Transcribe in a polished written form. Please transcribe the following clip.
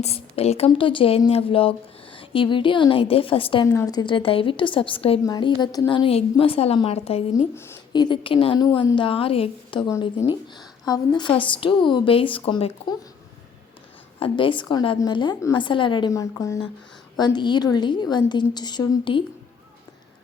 Welcome to Jayanya vlog. ಈ ವಿಡಿಯೋನ ಇದೇ ಫಸ್ಟ್ ಟೈಮ್ ನೋಡ್ತಿದ್ರೆ ದಯವಿಟ್ಟು ಸಬ್ಸ್ಕ್ರೈಬ್ ಮಾಡಿ. ಇವತ್ತು ನಾನು ಎಗ್ ಮಸಾಲ ಮಾಡ್ತಾಯಿದ್ದೀನಿ. ಇದಕ್ಕೆ ನಾನು ಒಂದು 6 ಎಗ್ ತೊಗೊಂಡಿದ್ದೀನಿ. ಅವನ್ನ ಫಸ್ಟು ಬೇಯಿಸ್ಕೊಬೇಕು. ಅದು ಬೇಯಿಸ್ಕೊಂಡಾದಮೇಲೆ ಮಸಾಲ ರೆಡಿ ಮಾಡ್ಕೊಳ್ಳೋಣ. ಒಂದು ಈರುಳ್ಳಿ, 1 ಇಂಚು ಶುಂಠಿ.